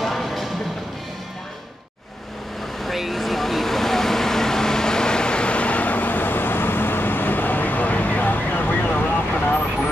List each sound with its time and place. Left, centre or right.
0.0 s music: centre
2.8 s vehicle: centre; by 9.4 s left